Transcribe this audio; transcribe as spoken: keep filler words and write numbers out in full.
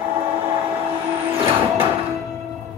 (no speech)